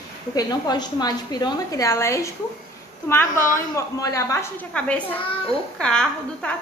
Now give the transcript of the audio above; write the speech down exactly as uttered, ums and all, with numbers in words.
Porque ele não pode tomar dipirona, que ele é alérgico. Tomar banho, molhar bastante a cabeça, o carro do Tatu.